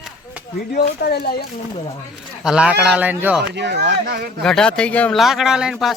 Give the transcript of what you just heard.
Video ઉતારેલા એક number આવે. આ લાકડા લઈને જો ગઢા થઈ ગયા એમ લાકડા લઈને પાછા.